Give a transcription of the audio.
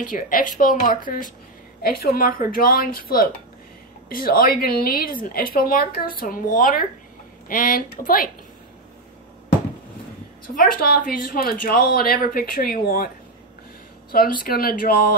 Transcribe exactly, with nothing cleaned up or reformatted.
Your Expo markers, Expo marker drawings float. This is all you're going to need is an Expo marker, some water, and a plate. So first off, you just want to draw whatever picture you want. So I'm just going to draw.